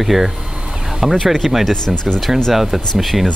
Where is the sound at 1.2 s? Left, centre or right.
Centre.